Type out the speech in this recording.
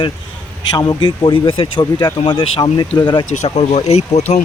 সামগ্রিক পরিবেশের ছবিটা তোমাদের সামনে তুলে ধরার চেষ্টা করব। এই প্রথম।